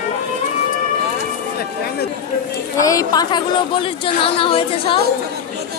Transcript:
এই পাঠাগুলো বলির জন্য আনা হয়েছে সব।